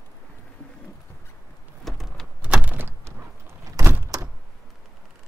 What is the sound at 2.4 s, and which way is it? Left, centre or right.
Door, centre.